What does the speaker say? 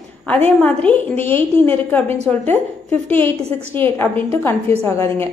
அதே மாதிரி இந்த 18 இருக்குது அப்படின்னு சொல்லிட்டு 58 68 அப்படின்ட்டு கன்ஃபியூஸ் ஆகாதீங்க.